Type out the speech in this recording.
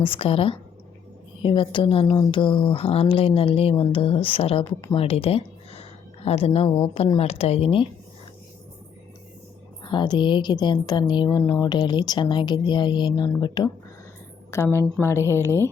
ನಮಸ್ಕಾರ. ಇವತ್ತು ನಾನೊಂದು ಆನ್ಲೈನಲ್ಲಿ ಒಂದು ಸರ ಬುಕ್ ಮಾಡಿದೆ. ಅದನ್ನು ಓಪನ್ ಮಾಡ್ತಾಯಿದ್ದೀನಿ. ಅದು ಹೇಗಿದೆ ಅಂತ ನೀವು ನೋಡಿ ಹೇಳಿ, ಚೆನ್ನಾಗಿದೆಯಾ ಏನು ಅಂದ್ಬಿಟ್ಟು ಕಮೆಂಟ್ ಮಾಡಿ ಹೇಳಿ.